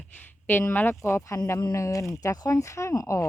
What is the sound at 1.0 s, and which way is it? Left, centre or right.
Speech, left.